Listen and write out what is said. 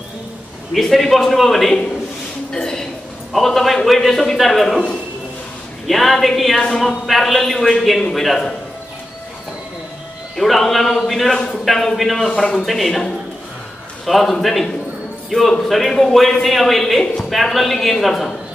यसरी बस्नुभयो भने अब तपाईँ वेट यसो विचार गर्नु, यहाँदेखि यहाँसम्म प्यारलली वेट गेन भइरहेछ। एउटा औँलामा उभिन र खुट्टामा उभिनमा फरक हुन्छ नि, होइन? सहज हुन्छ नि। यो शरीरको वेट चाहिँ अब यसले प्यारलली गेन गर्छ।